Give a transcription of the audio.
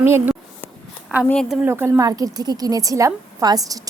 আমি একদম local market থেকে কিনেছিলাম ফার্স্ট।